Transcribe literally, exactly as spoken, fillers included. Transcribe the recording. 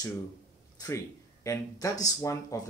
two, three. And that is one of the